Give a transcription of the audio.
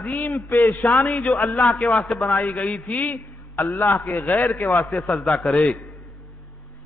अजीम पेशानी जो अल्लाह के वास्ते बनाई गई थी, अल्लाह के गैर के वास्ते सजदा करे।